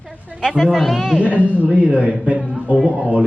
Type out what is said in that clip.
Accessory ไม่ใช่ accessory เลยเป็น overall.